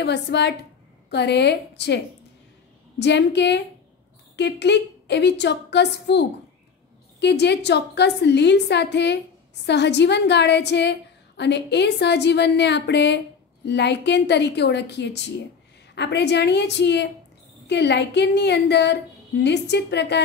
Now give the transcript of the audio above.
વસવાટ કરે છે. જેમ કે કેટલીક એવી ચોક્કસ ફૂગ કે જે ચોક્કસ લીલ સાથે સહજીવન ગાળે છે અને એ સહજીવનને આપણે લાઇકેન તરીકે ઓળખીએ છીએ. આપણે જાણીએ છીએ કે લાઇકેનની અંદર નિશ્ચિત પ્રકાર